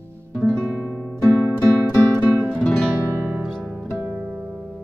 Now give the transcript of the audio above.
(no speech)